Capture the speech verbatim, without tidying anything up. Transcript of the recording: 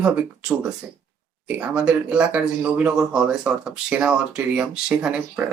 চলতেছে। এই আমাদের এলাকার যে নবীনগর হল আছে, অর্থাৎ সেনা অডিটোরিয়াম, সেখানে।